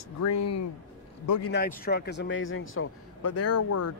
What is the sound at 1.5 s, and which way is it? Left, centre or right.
A man's voice, left.